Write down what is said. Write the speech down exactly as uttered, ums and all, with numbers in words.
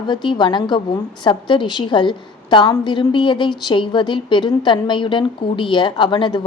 பார்வதி வணங்கவும் சப்த ரிஷிகள் தாம் விரும்பியதைச் செய்வதில் பெருந்தன்மையுடன் கூடிய அவனது.